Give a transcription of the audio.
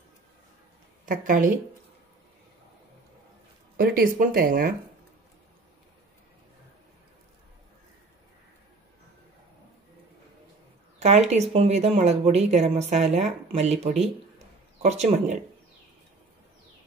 തക്കാളി, 1 ടീസ്പൂൺ തേങ്ങ, 1/4 ടീസ്പൂൺ വീതം മുളക് പൊടി, ഗരം മസാല, മല്ലിപ്പൊടി, കുറച്ച് മഞ്ഞൾ.